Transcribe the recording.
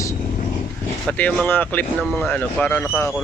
Pati yung mga clip ng mga ano, para naka.